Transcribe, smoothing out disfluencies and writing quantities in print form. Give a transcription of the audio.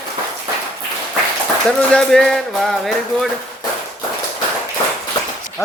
તનુજાબેન, વાહ, very good.